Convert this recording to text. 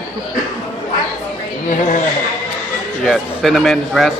You got cinnamon,